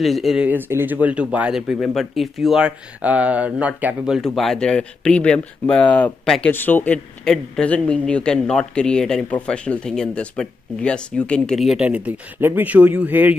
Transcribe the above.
is eligible to buy the premium. But if you are not capable to buy their premium package, so it doesn't mean you cannot create any professional thing in this. But yes, you can create anything. Let me show you here.